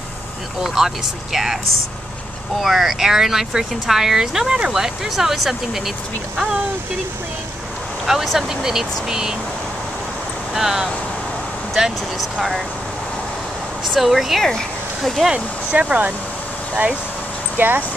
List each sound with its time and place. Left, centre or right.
0.7 s speech: centre
2.6 s speech: centre
8.1 s speech: centre
10.5 s speech: centre
13.9 s speech: centre
15.7 s speech: right
17.6 s speech: right